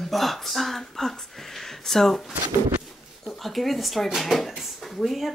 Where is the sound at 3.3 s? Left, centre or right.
Centre.